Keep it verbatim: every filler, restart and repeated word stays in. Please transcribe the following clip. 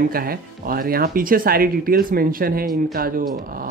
का है। और यहाँ पीछे सारी डिटेल्स मेंशन है, इनका जो।